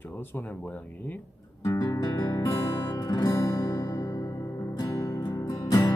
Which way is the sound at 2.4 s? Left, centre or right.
Left.